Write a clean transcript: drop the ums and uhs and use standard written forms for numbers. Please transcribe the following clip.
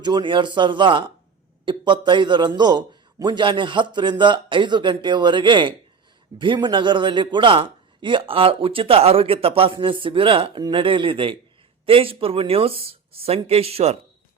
June 2025ರಂದು ಮುಂಜಾನೆ 10ರಿಂದ 5 ಗಂಟೆಯವರೆಗೆ ಭೀಮನಗರದಲ್ಲಿ ಕೂಡ ಈ ಉಚಿತ ಆರೋಗ್ಯ ತಪಾಸಣೆ ಶಿಬಿರ ನಡೆಯಲಿದೆ. ತೇಜ್ ಪ್ರಭು ನ್ಯೂಸ್, ಸಂಕೇಶ್ವರ್.